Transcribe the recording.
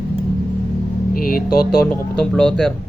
Itotono ko po itong floater.